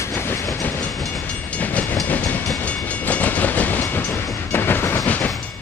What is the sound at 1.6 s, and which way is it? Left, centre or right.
Train, left.